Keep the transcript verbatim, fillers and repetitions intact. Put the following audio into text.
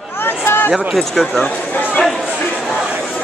The other kid's good though.